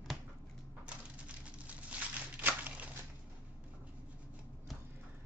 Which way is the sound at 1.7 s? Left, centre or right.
Centre.